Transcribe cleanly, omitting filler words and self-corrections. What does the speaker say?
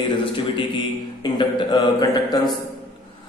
Resistivity की, conductance.